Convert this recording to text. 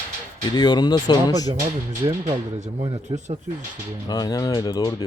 Biri yorumda sormuş. Ne yapacağım abi? Müzeye mi kaldıracağım? Oynatıyoruz, satıyoruz işte bu. Aynen öyle, doğru diyor.